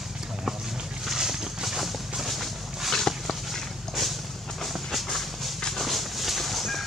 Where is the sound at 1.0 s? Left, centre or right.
Centre.